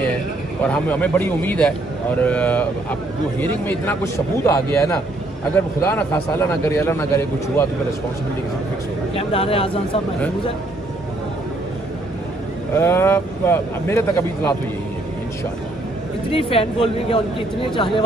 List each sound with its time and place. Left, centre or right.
0.7 s a man's voice: centre
9.1 s speech: left
12.7 s a man's voice: centre
16.3 s speech: left